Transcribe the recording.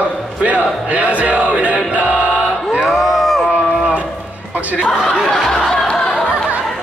안녕하세요, 위너입니다. 이야, 확실히. 예.